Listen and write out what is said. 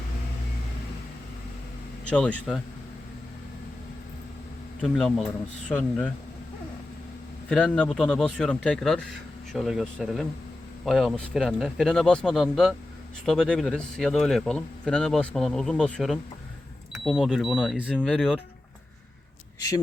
Çalıştı. Tüm lambalarımız söndü. Frenle butona basıyorum tekrar. Şöyle gösterelim. Ayağımız frende. Frene basmadan da stop edebiliriz ya da öyle yapalım. Frene basmadan uzun basıyorum. Bu modül buna izin veriyor. Şimdi